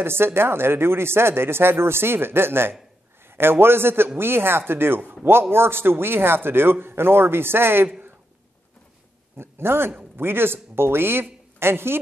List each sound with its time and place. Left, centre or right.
0.0 s speech: right
9.4 s speech: right